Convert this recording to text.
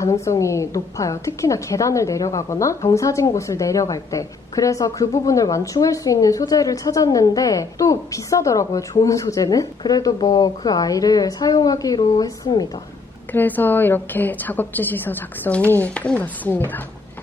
가능성이 높아요. 특히나 계단을 내려가거나 경사진 곳을 내려갈 때. 그래서 그 부분을 완충할 수 있는 소재를 찾았는데 또 비싸더라고요, 좋은 소재는. 그래도 뭐 그 아이를 사용하기로 했습니다. 그래서 이렇게 작업지시서 작성이 끝났습니다.